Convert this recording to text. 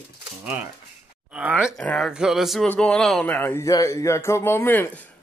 All right. All right, let's see what's going on now. You got a couple more minutes.